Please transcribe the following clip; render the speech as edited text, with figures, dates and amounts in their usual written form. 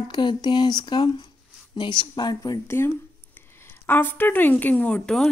करते हैं इसका नेक्स्ट पार्ट पढ़ते हैं। After drinking water,